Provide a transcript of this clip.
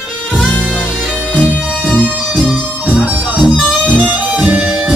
(no speech)